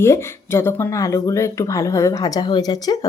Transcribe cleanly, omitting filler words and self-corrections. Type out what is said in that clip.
দিয়ে যতক্ষণ না আলুগুলো একটু ভালোভাবে ভাজা হয়ে যাচ্ছে।